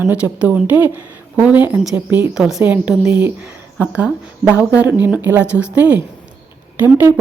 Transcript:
చెప్తూ ఉంటే పోవే అని చెప్పి తులసి అంటుంది. అక్క, బావగారు నిన్ను ఇలా చూస్తే టెంప్ట్.